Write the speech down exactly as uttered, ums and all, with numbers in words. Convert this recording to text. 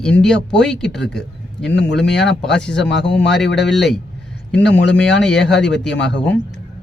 India போய்கிட்டு இருக்கு. இன்னும் முழுமையான பாசிசமாகவும் மாறிவிடவில்லை, இன்னும் முழுமையான ஏகாதிபத்தியமாகவும்.